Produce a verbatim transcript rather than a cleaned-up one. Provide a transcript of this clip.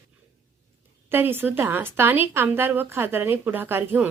तरी सुद्धा स्थानिक आमदार व खासदारांनी पुढाकार घेऊन.